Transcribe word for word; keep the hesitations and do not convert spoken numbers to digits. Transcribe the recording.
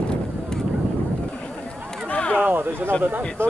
Oh, there's another. That,